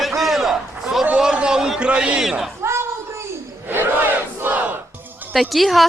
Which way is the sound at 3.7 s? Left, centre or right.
Right.